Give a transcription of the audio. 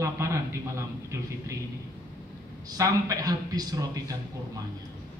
Kelaparan di malam Idul Fitri ini. Sampai habis roti dan kurmanya.